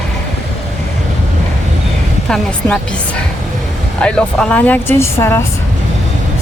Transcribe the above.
Tam jest napis I love Alanya gdzieś zaraz.